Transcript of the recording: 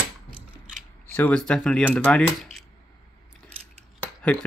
Silver's definitely undervalued. Hopefully.